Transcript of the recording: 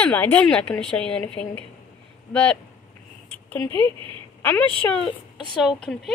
Never mind, I'm not going to show you anything. But compare, I'm going to show, so compare.